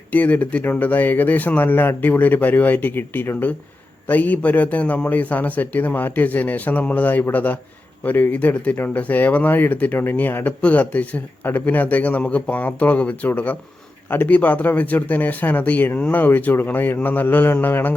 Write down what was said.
ചെയ്തെടുത്തിട്ടുണ്ട്. ഇതാ ഏകദേശം നല്ല അടിപൊളി ഒരു പരുവായിട്ട് കിട്ടിയിട്ടുണ്ട്. ഈ പരുവത്തിന് നമ്മൾ ഈ സാധനം സെറ്റ് ചെയ്ത് മാറ്റി വെച്ചതിന് ശേഷം നമ്മളിതാ ഇവിടെ ഒരു ഇതെടുത്തിട്ടുണ്ട്, സേവനാഴി എടുത്തിട്ടുണ്ട്. ഇനി അടുപ്പ് കത്തിച്ച് അടുപ്പിനകത്തേക്ക് നമുക്ക് പാത്രമൊക്കെ വെച്ച് കൊടുക്കാം. അടുപ്പിൽ പാത്രം വെച്ച് കൊടുത്തതിന് ശേഷം അതിനകത്ത് എണ്ണ ഒഴിച്ച് കൊടുക്കണം. എണ്ണ നല്ലപോലെ എണ്ണ വേണം.